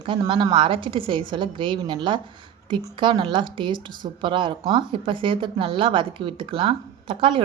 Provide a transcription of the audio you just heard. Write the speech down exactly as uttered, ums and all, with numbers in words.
இந்த மாதிரி நம்ம அரைச்சிட்டு செய்ய சொல்ல கிரேவி நல்லா திக்காக நல்லா டேஸ்ட் சூப்பராக இருக்கும். இப்போ சேர்த்துட்டு நல்லா வதக்கி விட்டுக்கலாம். தக்காளி.